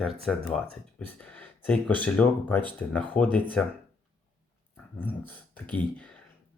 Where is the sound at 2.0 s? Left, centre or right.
Centre.